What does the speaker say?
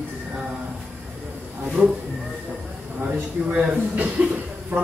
Group, rescuer.